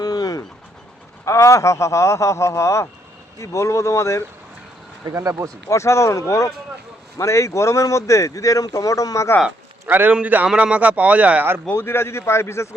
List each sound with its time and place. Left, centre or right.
0.0 s bird: left
1.2 s speech: left
5.1 s a man's voice: right
5.6 s speech: left
9.9 s a man's voice: right
11.7 s speech: left